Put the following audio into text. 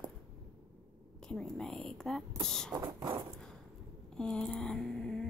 Can remake that. And.